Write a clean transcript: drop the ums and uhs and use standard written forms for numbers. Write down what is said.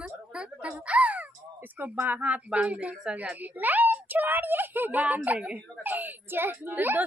इसको हाथ बांध देंगे शहजादी। नहीं छोड़िए, बांध देंगे। तो।